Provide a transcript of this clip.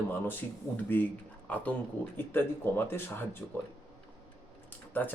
মানসিক উদ্বেগ, আতঙ্ক ইত্যাদি কমাতে সাহায্য করে। তাছাড়া।